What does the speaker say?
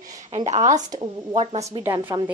and asked what must be done from there.